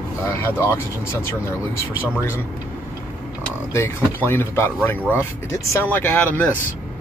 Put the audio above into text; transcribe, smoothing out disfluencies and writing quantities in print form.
I had the oxygen sensor in there loose for some reason. They complained about it running rough. It did sound like I had a miss.